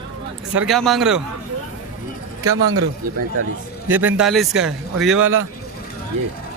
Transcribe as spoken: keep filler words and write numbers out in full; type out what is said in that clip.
Sir क्या मांग रहे हो, क्या मांग रहे हो? ये पैंतालीस। ये पैंतालीस का है। और ये वाला? ये।